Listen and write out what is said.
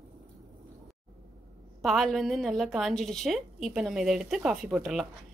பால் வந்து நல்லா காஞ்சிடுச்சு. இப்போ நம்ம இதை எடுத்து காஃபி போட்டுடலாம்.